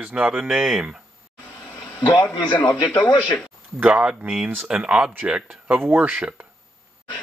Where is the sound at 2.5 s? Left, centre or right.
Left.